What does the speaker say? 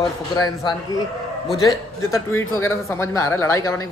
और फुकरा इंसान की मुझे जितना ट्वीट्स वगैरह से समझ में आ रहा है, लड़ाई करवाने की।